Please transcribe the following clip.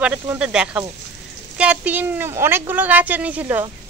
এবারে তোমাদের দেখাবো। অনেকগুলো গাছ এনেছিল।